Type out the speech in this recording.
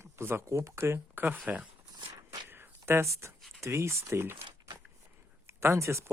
Закупки, кафе. Тест. Твій стиль. Танці з.